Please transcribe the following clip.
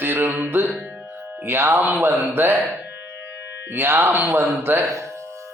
யாம் வந்த யாம் வந்த.